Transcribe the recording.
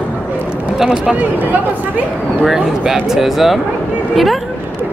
Estamos, pa. We're in his baptism. Mira.